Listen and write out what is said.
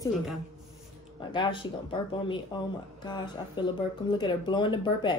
Too. Okay. My gosh, she gonna burp on me. Oh my gosh, I feel a burp. Come look at her blowing the burp at